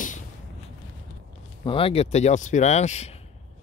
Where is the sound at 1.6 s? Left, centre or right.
Left.